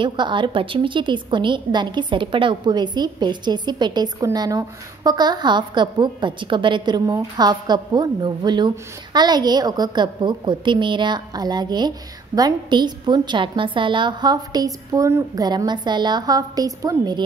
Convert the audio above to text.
ఒక 6 పచ్చిమిర్చి తీసుకొని దానికి సరిపడా ఉప్పు వేసి పేస్ట్ చేసి పెట్టేసుకున్నాను. ఒక హాఫ్ కప్పు పచ్చి కొబ్బరి తురుము, హాఫ్ కప్పు నువ్వులు, అలాగే ఒక కప్పు కొత్తిమీర, అలాగే 1 teaspoon chaat masala, half teaspoon garam masala, half teaspoon మిరియాల.